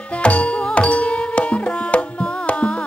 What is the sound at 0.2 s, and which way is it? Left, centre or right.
Music, left.